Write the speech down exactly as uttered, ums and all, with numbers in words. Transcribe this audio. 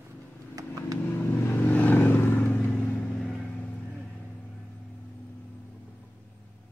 (no speech)